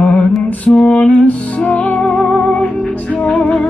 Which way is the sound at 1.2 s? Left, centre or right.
Left.